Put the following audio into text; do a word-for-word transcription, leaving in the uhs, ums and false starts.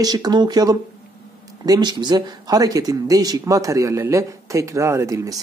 Şıkkını okuyalım. Demiş ki bize hareketin değişik materyallerle tekrar edilmesi.